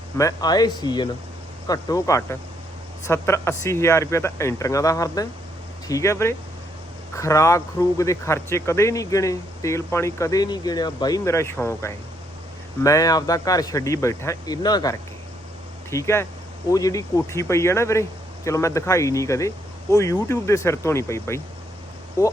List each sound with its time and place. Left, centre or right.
0.2 s speech: centre